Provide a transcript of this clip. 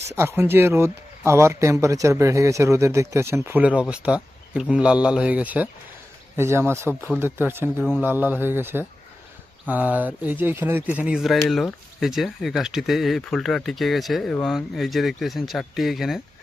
এখন যে রোদ, আবার টেম্পারেচার বেড়ে গেছে রোদের, দেখতে পাচ্ছেন ফুলের অবস্থা কীরকম লাল লাল হয়ে গেছে। এই যে আমার সব ফুল দেখতে পাচ্ছেন কীরকম লাল লাল হয়ে গেছে। আর এই যে এখানে দেখতেছেন ইসরায়েলের, এই যে এই গাছটিতে এই ফুলটা টিকে গেছে। এবং এই যে দেখতে পাচ্ছেন চারটি এখানে।